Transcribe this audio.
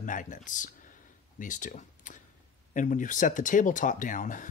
Magnets, these two. And when you set the tabletop down,